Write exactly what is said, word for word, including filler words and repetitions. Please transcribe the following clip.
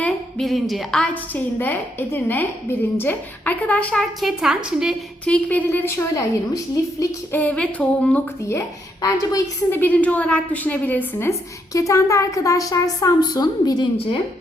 Birinci. Ayçiçeğinde Edirne birinci. Arkadaşlar keten, şimdi TÜİK verileri şöyle ayırmış. Liflik ve tohumluk diye. Bence bu ikisini de birinci olarak düşünebilirsiniz. Ketende arkadaşlar Samsun birinci.